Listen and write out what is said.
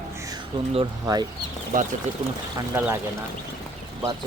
সুন্দর হয়, বাচ্চাদের কোনো ঠান্ডা লাগে না। বাচ্চা।